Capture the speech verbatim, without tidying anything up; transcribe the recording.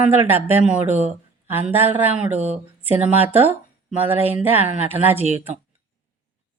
వందల డెబ్బై మూడు అందాల రాముడు సినిమాతో మొదలైంది ఆయన నటనా జీవితం.